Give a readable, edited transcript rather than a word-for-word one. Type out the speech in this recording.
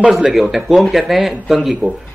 लगे होते हैं। कोम कहते हैं कंघी को।